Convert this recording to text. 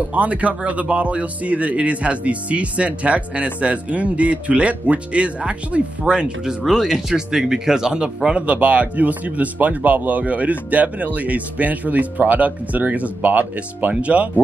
On the cover of the bottle, you'll see that it has the sea scent text and it says Eau de Toilette, which is actually French, which is really interesting because on the front of the box, you will see the SpongeBob logo. It is definitely a Spanish release product considering it says Bob Esponja.